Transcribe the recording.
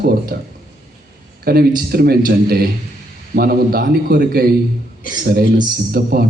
కోరుతాడు. కానీ విచిత్రం ఏంటంటే మనము దాని కొరకై సరైన సిద్ధపాటు.